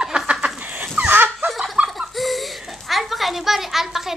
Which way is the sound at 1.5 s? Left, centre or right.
Centre.